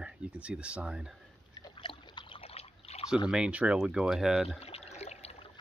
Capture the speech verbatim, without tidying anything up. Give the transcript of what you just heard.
You can see the sign. So the main trail would go ahead.